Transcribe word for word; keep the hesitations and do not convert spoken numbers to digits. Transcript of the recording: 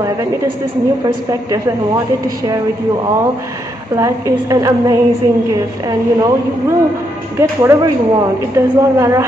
And it is this new perspective that I wanted to share with you all. Life is an amazing gift, and you know, you will get whatever you want. It does not matter.